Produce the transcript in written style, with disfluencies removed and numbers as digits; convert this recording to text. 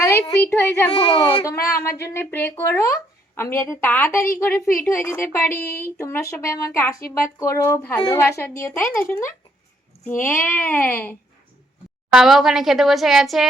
Fit হয়ে যাব। তোমরা আমার জন্য প্রে করো, আমি যাতে তাড়াতাড়ি করে ফিট হয়ে যেতে পারি। তোমরা সবাই আমাকে আশীর্বাদ করো, ভালোবাসা দিও, তাই না শোনা? হ্যাঁ, বাবা ওখানে খেতে বসে গেছে।